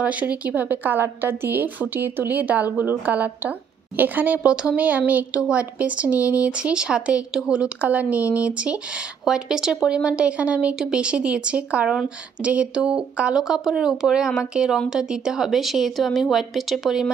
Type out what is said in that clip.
সরাসরি কিভাবে কালারটা দিয়ে ফুটিয়ে তুলি ডালগুলোর কালারটা। এখানে প্রথমেই আমি একটু হোয়াইট পেস্ট নিয়ে নিয়েছি, সাথে একটু হলুদ কালার নিয়ে নিয়েছি। হোয়াইট পেস্টের পরিমাণটা এখানে আমি একটু বেশি দিয়েছি, কারণ যেহেতু কালো কাপড়ের উপরে আমাকে রংটা দিতে হবে, সেহেতু আমি হোয়াইট পেস্টের পরিমাণ।